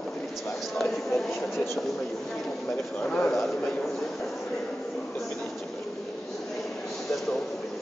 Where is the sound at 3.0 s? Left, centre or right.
Centre.